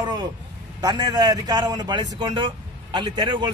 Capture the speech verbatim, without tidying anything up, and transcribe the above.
ಅವರು ತನ್ನೇ ಅಧಿಕಾರವನ್ನು ಬಳಸಿಕೊಂಡು ಅಲ್ಲಿ ತೆರವುಗೊಳಿಸಿ.